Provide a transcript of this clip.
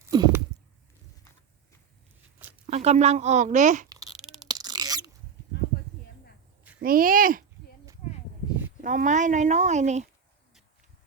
มันกำลังออกเด้ นี่ หน่อไม้น้อยๆนี่